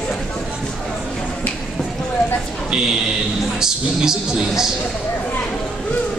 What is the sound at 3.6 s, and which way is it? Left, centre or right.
A man's voice, centre.